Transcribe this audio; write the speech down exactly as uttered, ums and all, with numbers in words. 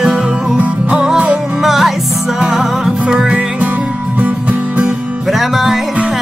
All my suffering, but am I